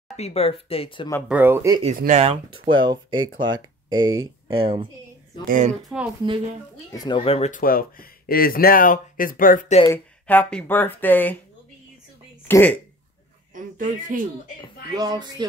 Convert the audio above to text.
Happy birthday to my bro. It is now 12 o'clock a.m. November 12th, nigga. It's November 12th. It is now his birthday. Happy birthday. Get. I'm 13. Y'all still.